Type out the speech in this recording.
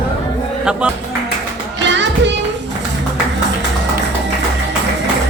తప్ప. Clap him.